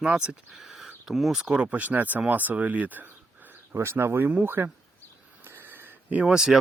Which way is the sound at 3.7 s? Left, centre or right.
Right.